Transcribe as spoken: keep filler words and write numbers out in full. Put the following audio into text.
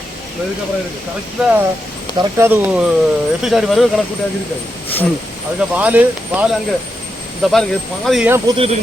இதுக்கப்புறம் இருக்கு கரெக்டாக கரெக்டாக அது எத்து சாடி வருவ கணக்கு கூட்டியாக இருக்காது. அதுக்கு வால் வால் அங்கே இந்த பாருங்க, பாதி ஏன் பூத்துக்கிட்டு இருக்கு.